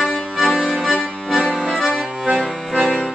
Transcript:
(no speech)